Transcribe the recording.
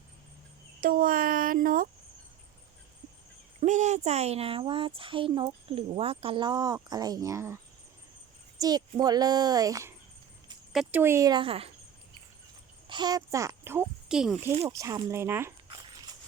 ตัวนก ไม่แน่ใจนะว่าใช่นกหรือว่ากระรอกอะไรอย่างเงี้ยค่ะ จิกหมดเลย กระจุยแล้วค่ะ แทบจะทุกกิ่งที่หยกชำเลยนะ